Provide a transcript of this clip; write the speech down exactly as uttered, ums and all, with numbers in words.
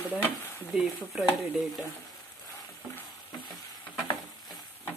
ഇവിടെ beef fry ready ആയിട്ടാണ്.